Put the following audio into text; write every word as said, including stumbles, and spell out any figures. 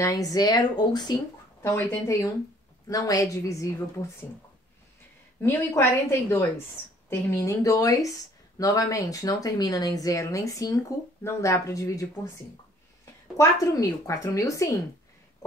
Em zero ou cinco, então oitenta e um não é divisível por cinco. mil e quarenta e dois termina em dois, novamente, não termina nem zero nem cinco, não dá para dividir por cinco. quatro mil, quatro mil sim.